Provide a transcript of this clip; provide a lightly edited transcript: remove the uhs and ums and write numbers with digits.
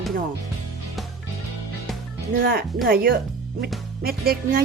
พี่น้อง เนื้อเยอะเม็ดเล็กเนื้อ